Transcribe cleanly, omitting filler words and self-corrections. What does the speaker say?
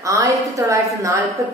1940.